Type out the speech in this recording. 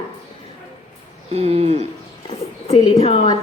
สิริธร